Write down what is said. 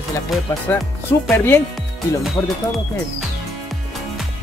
Se la puede pasar súper bien y lo mejor de todo que es.